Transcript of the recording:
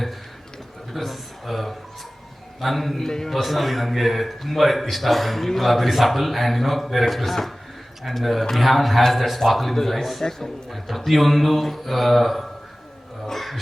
Because ನನ್ನ personally ನನಗೆ ತುಂಬ ಇಷ್ಟ people are very subtle and they're expressive, and Vihaan has that sparkle in eyes. ಪ್ರತಿಯೊಂದು.